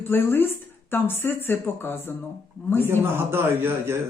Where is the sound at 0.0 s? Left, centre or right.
Left.